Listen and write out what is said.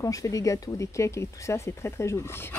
Quand je fais des gâteaux, des cakes et tout ça, c'est très très joli.